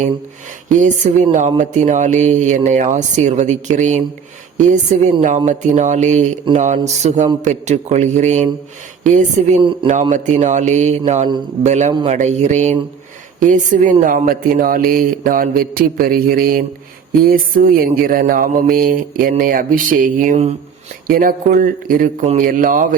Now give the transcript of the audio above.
இயேசுவின் நாமத்தினாலே என்னை ஆசீர்வதிக்கிறேன். இயேசுவின் நாமத்தினாலே நான் சுகம் பெற்றுக்கொள்கிறேன். இயேசுவின் நாமத்தினாலே நான் பலம் அடைகிறேன். இயேசுவின் நாமத்தினாலே நான் வெற்றி பெறுகிறேன். இயேசு என்கிற நாமமே என்னை அபிஷேகியும். எனக்குள் இருக்கும் எல்லா.